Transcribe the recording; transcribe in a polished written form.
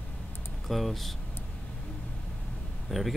Close. There we go.